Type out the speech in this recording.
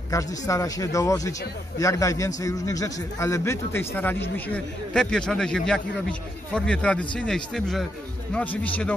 Każdy stara się dołożyć jak najwięcej różnych rzeczy, ale my tutaj staraliśmy się te pieczone ziemniaki robić w formie tradycyjnej, z tym, że no oczywiście.